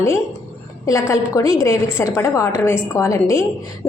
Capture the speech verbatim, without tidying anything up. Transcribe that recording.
ఇలా కలుపుకొని గ్రేవీకి సరిపడా వాటర్ వేసుకోవాలండి.